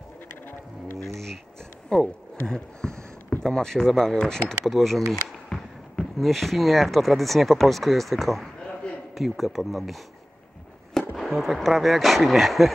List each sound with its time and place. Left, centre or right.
1.9 s a sound: centre
3.5 s speech: centre
4.6 s speech: centre
8.5 s a sound: left
9.1 s speech: centre
11.1 s speech: centre